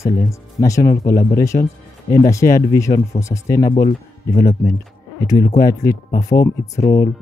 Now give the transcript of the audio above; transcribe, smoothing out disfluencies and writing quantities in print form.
Excellence, national collaborations, and a shared vision for sustainable development. It will quietly perform its role.